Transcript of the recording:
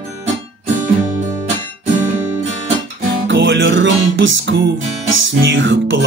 Кольором буску сніг.